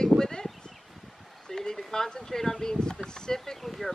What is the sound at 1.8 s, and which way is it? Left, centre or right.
Speech, centre.